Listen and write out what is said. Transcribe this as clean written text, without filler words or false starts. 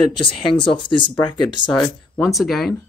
It just hangs off this bracket. So once again,